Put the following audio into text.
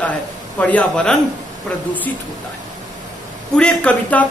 है, पर्यावरण प्रदूषित होता है। पूरे कविता।